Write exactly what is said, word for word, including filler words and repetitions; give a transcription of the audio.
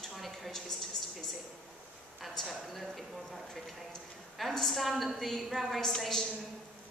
Try and encourage visitors to visit and to learn a bit more about Cricklade. I understand that the railway station